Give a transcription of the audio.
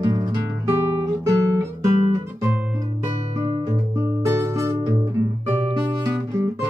(no speech)